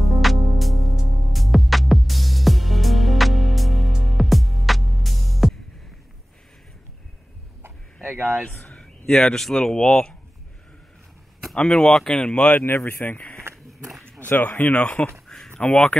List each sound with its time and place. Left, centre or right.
0.2 s music: centre
8.5 s speech: centre
11.5 s speech: left
12.5 s speech: left
13.5 s a sound: right
14.2 s speech: left
15.2 s a sound: centre
15.5 s speech: left